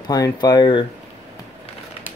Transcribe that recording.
Pinefire.